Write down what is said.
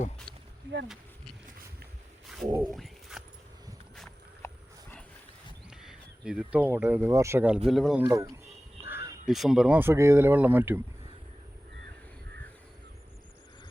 ഓ, ഇത് തോട്. ഇത് വർഷകാലത്തിൽ വെള്ളം ഉണ്ടാവും. ഡിസംബർ മാസമൊക്കെ ഇതിൽ വെള്ളം പറ്റും.